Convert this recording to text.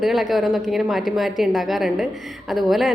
ഫുഡുകളൊക്കെ ഓരോന്നൊക്കെ ഇങ്ങനെ മാറ്റി മാറ്റി ഉണ്ടാക്കാറുണ്ട്. അതുപോലെ.